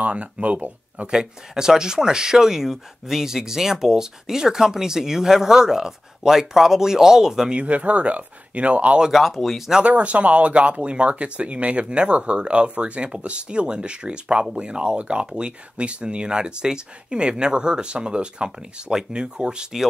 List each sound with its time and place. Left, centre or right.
0.0 s speech: right
1.0 s speech: centre
7.5 s speech: right
9.1 s speech: centre
9.8 s speech: right